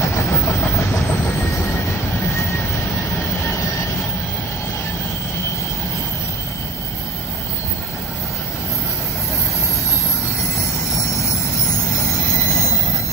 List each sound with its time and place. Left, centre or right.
0.0 s train: left